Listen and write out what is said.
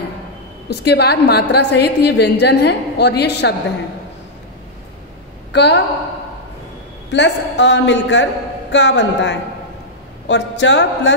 उसके बाद मात्रा सहित ये व्यंजन है और ये शब्द हैं। क प्लस अ मिलकर क बनता है और च प्लस।